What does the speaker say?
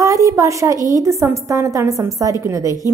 ഭാഷ ഏത് സംസ്ഥാനത്താണ് സംസാരിക്കുന്നത്?